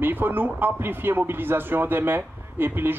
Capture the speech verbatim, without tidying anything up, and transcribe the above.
Mais il faut nous amplifier la mobilisation demain et puis les